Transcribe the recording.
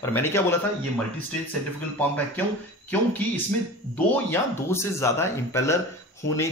पर मैंने क्या बोला था, ये multi stage centrifugal pump है। क्यों? क्योंकि इसमें दो या दो से ज्यादा इंपेलर होने